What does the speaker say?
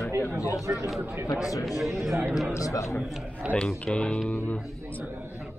Effect search. Spell. Thinking.